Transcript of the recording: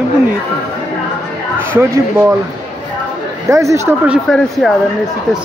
Bonito. Show de bola. 10 estampas diferenciadas nesse tecido.